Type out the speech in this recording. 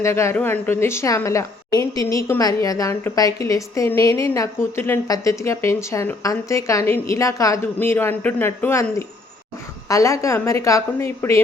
గారు అంటుంది శ్యామల. ఏంటి నీకు మర్యాద అంటూ పైకి లేస్తే, నేనే నా కూతుర్లను పద్ధతిగా పెంచాను, అంతేకాని ఇలా కాదు మీరు అంటున్నట్టు అంది. అలాగా, మరి కాకుండా ఇప్పుడు ఏం